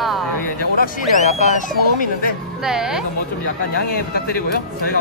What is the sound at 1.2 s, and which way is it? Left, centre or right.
Speech, left.